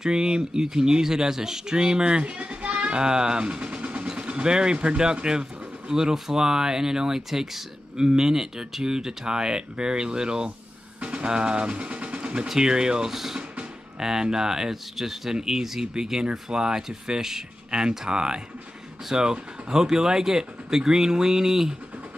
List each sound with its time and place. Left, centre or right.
0.0 s speech: centre
11.0 s speech: right
12.4 s speech: centre
13.1 s speech: centre
13.4 s music: right
14.0 s speech: centre